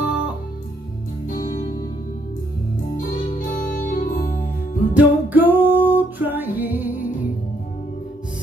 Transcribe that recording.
Don't go trying.